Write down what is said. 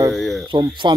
Some